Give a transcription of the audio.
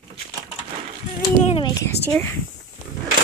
Anime Cast here.